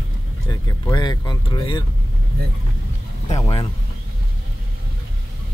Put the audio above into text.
El que puede construir, está bueno.